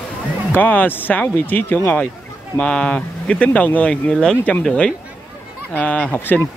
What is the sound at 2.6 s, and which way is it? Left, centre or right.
Speech, centre.